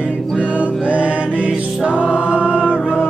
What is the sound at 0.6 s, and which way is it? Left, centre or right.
Music, right.